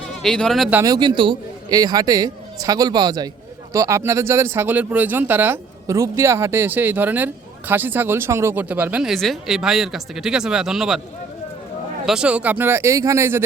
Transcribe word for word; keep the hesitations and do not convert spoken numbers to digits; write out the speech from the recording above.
এই ধরনের দামেও কিন্তু এই হাটে ছাগল পাওয়া যায়। তো আপনাদের যাদের ছাগলের প্রয়োজন তারা রূপদিয়া হাটে এসে এই ধরনের খাসি ছাগল সংগ্রহ করতে পারবেন এই যে এই ভাইয়ের কাছ থেকে। ঠিক আছে ভাইয়া, ধন্যবাদ। দর্শক, আপনারা এইখানে এই যে।